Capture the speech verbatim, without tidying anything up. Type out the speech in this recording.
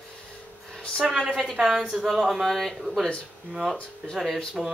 seven hundred fifty pounds is a lot of money. Well, it's not. It's only a small.